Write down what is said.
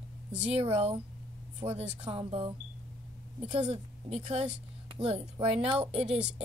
0 for this combo because look, right now it is.